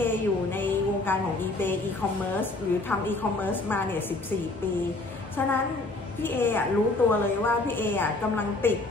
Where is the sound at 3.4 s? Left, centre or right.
Centre.